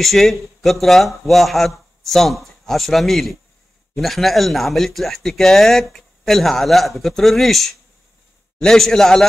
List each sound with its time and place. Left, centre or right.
0.0 s a man's voice: centre